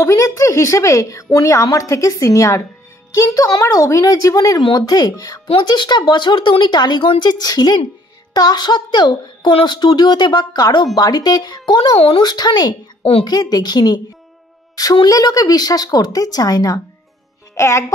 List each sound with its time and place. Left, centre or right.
0.0 s a woman's voice: left
5.6 s speech: left
15.0 s speech: left
17.6 s a woman's voice: left